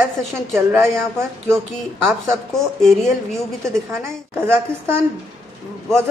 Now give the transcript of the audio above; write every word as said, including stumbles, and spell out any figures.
Session चल रहा है यहाँ पर, क्योंकि आप सबको एरियल व्यू भी तो दिखाना है। Kazakhstan was.